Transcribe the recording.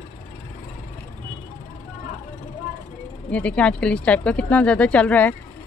ये देखिए आजकल इस टाइप का कितना ज़्यादा चल रहा है।